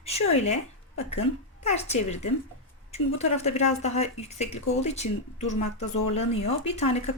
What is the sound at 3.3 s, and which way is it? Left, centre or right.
Speech, centre.